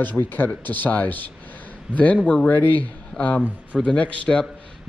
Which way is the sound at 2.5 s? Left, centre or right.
Left.